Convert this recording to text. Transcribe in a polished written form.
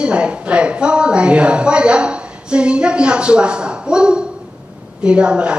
Naik travel, naik apa yang sehingga pihak swasta pun tidak merasa.